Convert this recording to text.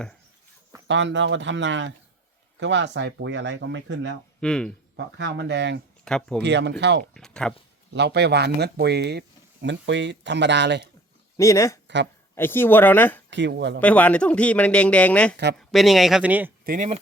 ตอนเราทำนาคือว่าใส่ปุ๋ยอะไรก็ไม่ขึ้นแล้ว อืม เพราะข้าวมันแดง ครับผม เพลียมันเข้า ครับ เราไปหว่านเหมือนปุ๋ยธรรมดาเลย นี่นะ ครับ ไอ้ขี้วัวเรานะ ขี้วัวเรา ไปหว่านในตรงที่มันแดงๆนะ ครับ เป็นยังไงครับทีนี้ ทีนี้มัน